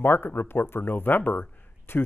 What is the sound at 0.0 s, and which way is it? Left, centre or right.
Speech, left.